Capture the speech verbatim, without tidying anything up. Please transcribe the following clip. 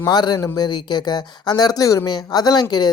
மாறுறேன்னு மாதிரி கேட்க அந்த இடத்துல இவருமே அதெல்லாம் கிடையாது.